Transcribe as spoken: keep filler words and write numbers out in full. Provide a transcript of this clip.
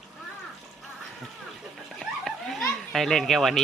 ให้เล่นแค่วันนี้